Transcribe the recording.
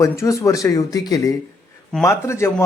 25 वर्ष युती केली. मात्र जेव्हा